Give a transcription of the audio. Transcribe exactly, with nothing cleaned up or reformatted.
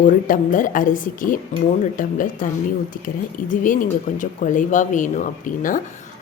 ஒரு டம்ளர் அரிசிக்கு மூணு டம்ளர் தண்ணி ஊற்றிக்கிறேன். இதுவே நீங்கள் கொஞ்சம் குலைவாக வேணும் அப்படின்னா.